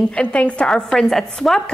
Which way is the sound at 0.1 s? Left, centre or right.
Centre.